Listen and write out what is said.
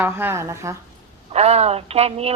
95 นะคะ เออ แค่นี้